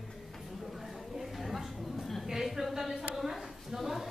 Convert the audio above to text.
¿Queréis preguntarles algo más? ¿No va?